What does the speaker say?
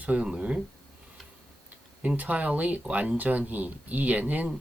소유물. Entirely 완전히, en은.